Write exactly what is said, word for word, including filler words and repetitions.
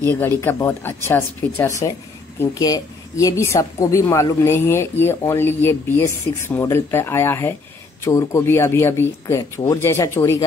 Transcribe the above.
ये गाड़ी का बहुत अच्छा फीचर्स है, क्योंकि ये भी सबको भी मालूम नहीं है। ये ओनली ये B S six model पे आया है। चोर को भी अभी अभी चोर जैसा चोरी कर।